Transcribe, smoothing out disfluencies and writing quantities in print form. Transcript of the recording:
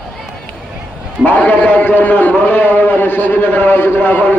Market yard chairman Murali Yadav గారిని stage మీద రావాల్సిందిగా ఆహ్వానిస్తున్నాం.